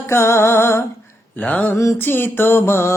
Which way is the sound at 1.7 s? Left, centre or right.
Left.